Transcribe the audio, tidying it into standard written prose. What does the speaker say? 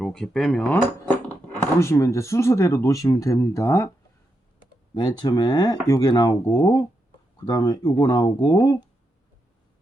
이렇게 빼면 누르시면 이제 순서대로 놓으시면 됩니다. 맨 처음에 요게 나오고, 그 다음에 요거 나오고.